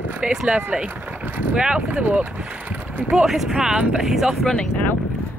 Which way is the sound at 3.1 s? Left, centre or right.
Centre.